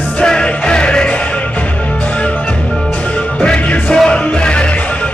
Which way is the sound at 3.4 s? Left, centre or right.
Left.